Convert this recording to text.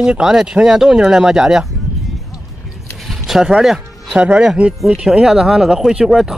你刚才听见动静了吗？家里？厕所里，厕所里，你听一下子哈，那个回气管。